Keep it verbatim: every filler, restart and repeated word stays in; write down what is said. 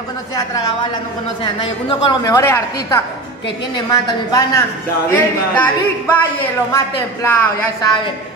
No conoces a Tragabala, no conoces a nadie. Uno con los mejores artistas que tiene Manta, mi pana. David El Valle. David Valle, lo más templado, ya sabe.